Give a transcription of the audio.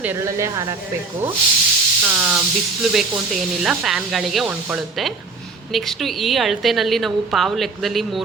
ನೆರಳಲ್ಲೇ ಹಾರಾಕಬೇಕು, ಬಿಸಿಲು ಬೇಕು ಅಂತ ಏನಿಲ್ಲ, ಫ್ಯಾನ್ ಗಾಳಿಗೆ ಒಣ್ಕೊಳ್ಳುತ್ತೆ. ನೆಕ್ಸ್ಟು ಈ ಅಳತೆನಲ್ಲಿ ನಾವು ಪಾವು ಲೆಕ್ಕದಲ್ಲಿ 3.